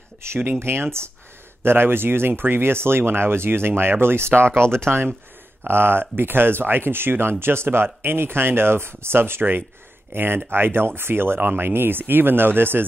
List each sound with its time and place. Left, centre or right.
0.2 s speech: right